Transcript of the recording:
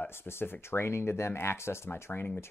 specific training to them, access to my training material.